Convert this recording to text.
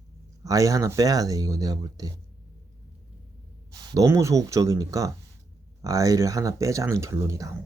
I 하나 빼야 돼, 이거 내가 볼 때. 너무 소극적이니까 I를 하나 빼자는 결론이 나온.